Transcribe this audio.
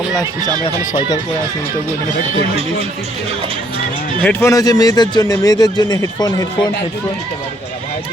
লাগছে। আমি এখন সোয়েটার পরে আসিনি, তবু এখানে হেডফোন হচ্ছে মেয়েদের জন্য, মেয়েদের জন্য headphone, headphone, headphone.